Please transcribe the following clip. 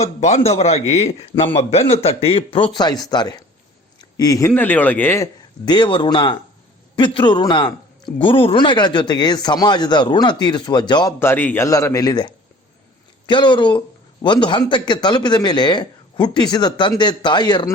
ಬಾಂಧವರಾಗಿ ನಮ್ಮ ಬೆನ್ನು ತಟ್ಟಿ ಪ್ರೋತ್ಸಾಹಿಸ್ತಾರೆ. ಈ ಹಿನ್ನೆಲೆಯೊಳಗೆ ದೇವಋಣ, ಪಿತೃಋಣ, ಗುರು ಋಣಗಳ ಜೊತೆಗೆ ಸಮಾಜದ ಋಣ ತೀರಿಸುವ ಜವಾಬ್ದಾರಿ ಎಲ್ಲರ ಮೇಲಿದೆ. ಕೆಲವರು ಒಂದು ಹಂತಕ್ಕೆ ತಲುಪಿದ ಮೇಲೆ ಹುಟ್ಟಿಸಿದ ತಂದೆ ತಾಯಿಯರನ್ನು.